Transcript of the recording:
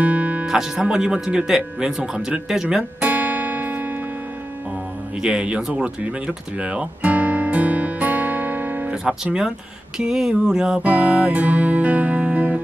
다시 3번, 2번 튕길 때 왼손 검지를 떼주면 이게 연속으로 들리면 이렇게 들려요. 그래서 합치면 기울여봐요.